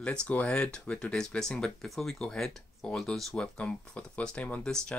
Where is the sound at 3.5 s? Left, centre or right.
Centre.